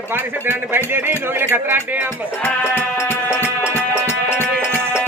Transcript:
పారిశుద్ధాన్ని బయలుదేరి లోగిల కత్రాటే అమ్మ.